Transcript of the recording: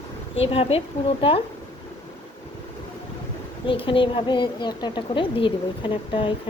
এভাবে পুরোটা এখানে এভাবে একটা একটা করে দিয়ে দেবো, এখানে একটা, এখানে।